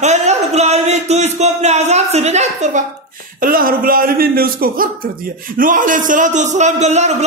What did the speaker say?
अल्लाह रब्बुल आलमीन तू इसको अपने अज़ाब से निजात फरमा। अल्लाह रब्बुल आलमीन ने उसको गर्क कर दिया। नूह अलैहिस्सलाम को अल्लाह रब्बुल।